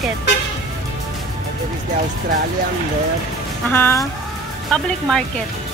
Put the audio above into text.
There is the Australian there. Aha. Public market.